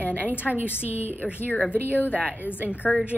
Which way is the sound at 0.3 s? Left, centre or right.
Right.